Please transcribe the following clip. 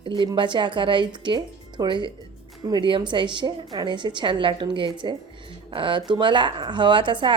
लिंबाच्या आकारा इतके थोडे मीडियम साईजचे आणि असे छान लाटून घ्यायचे. तुम्हाला हवा तसा.